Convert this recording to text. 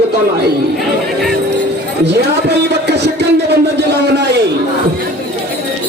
51 సెకండ్ల ముందంజలో ఉన్నాయి.